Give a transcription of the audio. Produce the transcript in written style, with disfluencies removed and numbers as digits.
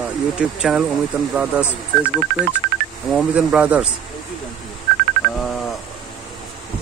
YouTube channel, Amit and Brothers Facebook page এবং Amit and brothers.